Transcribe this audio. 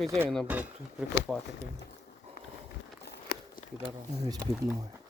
Хазяїна, блядь, прикопати. Підарас. Ось під ноги.